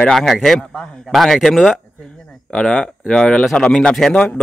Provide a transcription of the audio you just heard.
Ba hàng gạch thêm, ba hàng gạch thêm nữa. Rồi đó, rồi là sau đó mình làm sen thôi.